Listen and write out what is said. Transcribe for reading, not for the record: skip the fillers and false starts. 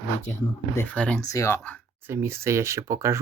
Витягну диференціал. Це місце я ще покажу.